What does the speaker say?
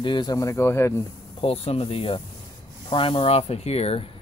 Do is I'm going to go ahead and pull some of the primer off of here.